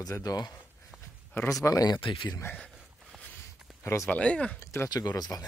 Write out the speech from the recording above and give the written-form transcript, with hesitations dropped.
Do rozwalenia tej firmy. Rozwalenia? Dlaczego rozwalenia?